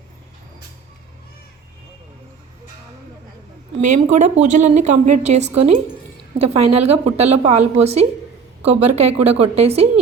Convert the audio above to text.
మేము కూడా పూజలన్నీ కంప్లీట్ చేసుకొని ఇంకా ఫైనల్గా పుట్టలో పాలు పోసి కొబ్బరికాయ కూడా కొట్టేసి.